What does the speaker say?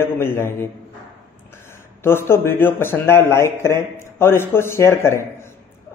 को मिल जाएंगे। दोस्तों, वीडियो पसंद आए लाइक करें और इसको शेयर करें।